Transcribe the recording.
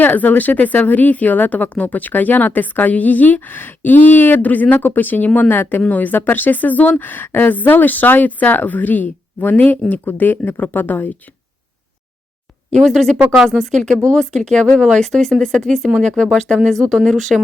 Залишитися в грі фіолетова кнопочка. Я натискаю її, і, друзі, накопичені монети мною за перший сезон залишаються в грі. Вони нікуди не пропадають. І ось, друзі, показано, скільки було, скільки я вивела, і 188, он, як ви бачите, внизу, то нерушима.